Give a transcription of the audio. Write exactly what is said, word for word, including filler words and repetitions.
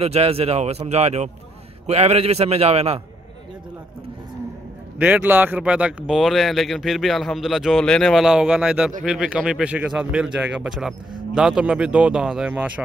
जायज़ जरा हो समझा दो, कोई एवरेज भी समझ आवे ना। डेढ़ लाख रुपए तक बोल रहे हैं, लेकिन फिर भी अल्हम्दुलिल्लाह जो लेने वाला होगा ना इधर फिर भी कमी पेशी के साथ मिल जाएगा बछड़ा। दांतों में भी दो दांत है माशा।